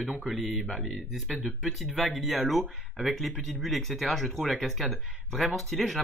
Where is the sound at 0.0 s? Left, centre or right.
Right.